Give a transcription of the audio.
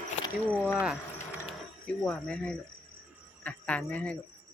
พี่วัว พี่วัวแม่ให้ลูก อ่ะตาลแม่ให้ลูก